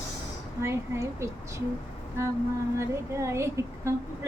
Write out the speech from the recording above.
হায় হায় বিচ্ছু আমার গায়ে কামড়ে।